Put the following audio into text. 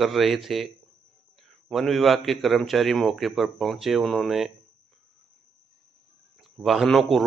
कर रहे थे। वन विभाग के कर्मचारी मौके पर पहुंचे। उन्होंने वाहनों को।